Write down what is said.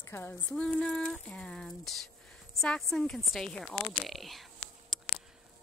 Because Luna and Saxon can stay here all day.